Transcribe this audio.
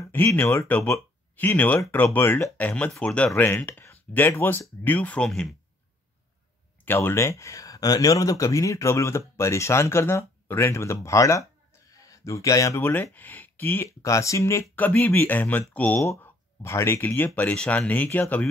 He never troubled Ahmad for the rent that was due from him. क्या बोल रहे हैं? नेवर मतलब कभी नहीं, ट्रबल मतलब परेशान करना, रेंट मतलब भाड़ा। देखो क्या यहाँ पे बोल रहे हैं कि कासिम ने कभी भी अहमद को भाड़े के लिए परेशान नहीं किया, कभी।